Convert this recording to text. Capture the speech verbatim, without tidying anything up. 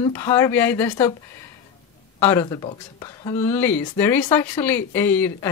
Power B I Desktop out of the box, please. There is actually a,